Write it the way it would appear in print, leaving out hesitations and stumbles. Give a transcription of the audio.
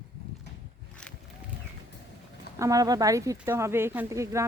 আমার আবার বাড়ি ফিরতে হবে এখান থেকে গ্রাম।